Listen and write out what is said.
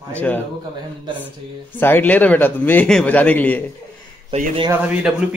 अच्छा। लोगों का वहम जिंदा रहना चाहिए। साइड ले रहे बेटा तुम भी बचाने के लिए। तो ये देख रहा था अभी।